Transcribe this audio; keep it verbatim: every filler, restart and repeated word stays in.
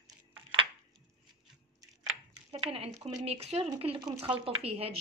الا كان عندكم ال mixeur يمكن لكم تخلطوا فيه هاد.